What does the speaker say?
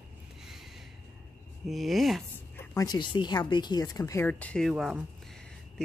Yes. I want you to see how big he is compared to the